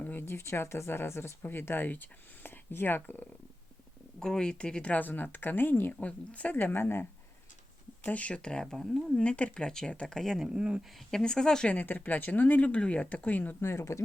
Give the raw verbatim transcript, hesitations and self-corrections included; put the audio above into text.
Дівчата зараз розповідають, як кроїти відразу на тканині. Це для мене те, що треба. Ну, нетерпляча я така. Я не, ну, я б не сказала, що я нетерпляча, але не люблю я такої нудної роботи.